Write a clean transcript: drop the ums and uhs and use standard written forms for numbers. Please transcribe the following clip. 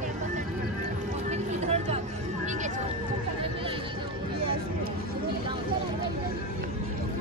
ठीक है।